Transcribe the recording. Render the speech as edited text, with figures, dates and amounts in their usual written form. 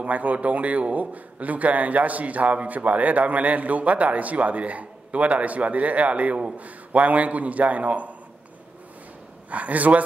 မိုက်ခရိုတုံးလေးကို အလူခံရရှိထားပြီဖြစ်ပါတယ်။ ဒါပေမဲ့လည်း လိုအပ်တာတွေရှိပါသေးတယ်၊ လိုအပ်တာတွေရှိပါသေးတယ်။ အဲ့ဒါလေးကို ဝိုင်းဝန်းကူညီကြရင်တော့ His